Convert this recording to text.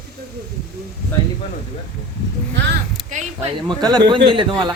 सायली पण होती बरं का. हा, काही पण. मग कलर कोण दिले तुम्हाला?